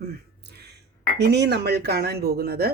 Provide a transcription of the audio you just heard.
ഇനി നമ്മൾ കാണാൻ പോകുന്നത്.